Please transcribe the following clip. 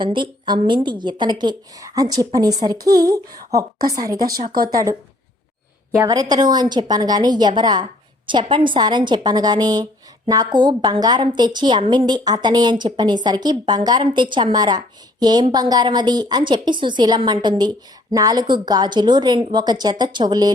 అమ్మింది ఇతనికే అని చెప్పనేసరికి ఒక్కసారిగా షాక్ అవుతాడు. ఎవరితను అని చెప్పాను కానీ ఎవరా చెప్పండి సార్ అని చెప్పాను కానీ నాకు బంగారం తెచ్చి అమ్మింది అతనే అని చెప్పనేసరికి బంగారం తెచ్చి అమ్మారా, ఏం బంగారం అది అని చెప్పి సుశీలమ్మ అంటుంది. 4 గాజులు, ఒక జత చెవులేలు.